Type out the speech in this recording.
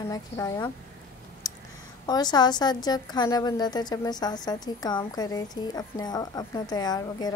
खाना खिलाया। और साथ साथ जब खाना बन रहा था, जब मैं साथ साथ ही काम कर रही थी अपना अपना तैयार वगैरह।